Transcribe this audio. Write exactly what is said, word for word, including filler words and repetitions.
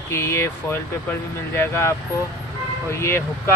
कि ये foil paper भी मिल जाएगा आपको। और ये हुक्का।